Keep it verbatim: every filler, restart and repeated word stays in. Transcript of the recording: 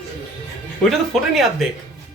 ওইটা তো ফোটেনি অর্ধেক।